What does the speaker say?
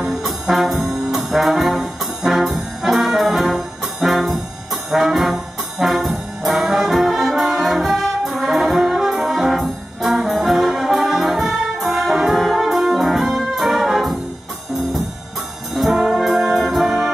(no speech)